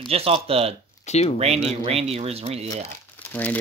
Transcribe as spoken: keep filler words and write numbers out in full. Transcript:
Just off the two. Randy, Randy Arozarena. Yeah. Randy.